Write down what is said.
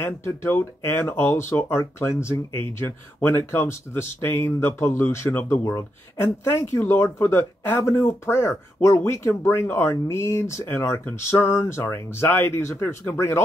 Antidote and also our cleansing agent when it comes to the stain, the pollution of the world. And thank you, Lord, for the avenue of prayer where we can bring our needs and our concerns, our anxieties, and fears. We can bring it all.